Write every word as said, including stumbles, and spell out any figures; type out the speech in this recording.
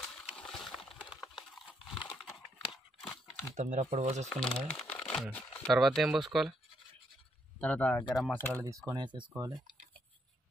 మొత్తం మిరప్పొడి పోసేసుకున్నాం కదా. తర్వాత ఏం పోసుకోవాలి? తర్వాత గరం మసాలాలు తీసుకొని వేసేసుకోవాలి.